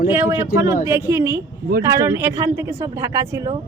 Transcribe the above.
কেউ এখনো দেখিনি, কারণ এখান থেকে সব ঢাকা ছিল।